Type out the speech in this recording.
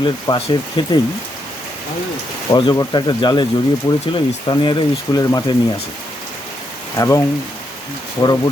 পাশের ক্ষেতেই অজগরটা একটা জালে জড়িয়ে পড়েছিল। স্থানীয়রা স্কুলের মাঠে নিয়ে আসে এবং পরবর্তী।